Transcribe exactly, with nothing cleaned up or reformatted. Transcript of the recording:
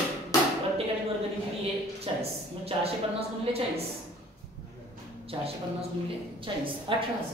प्रत्येकाने वर्गणी दिली आहे चाळीस, मग चारशे पन्नास गुणिले चाळीस, चारशे पन्नास गुणिले चाळीस अठरा हजार.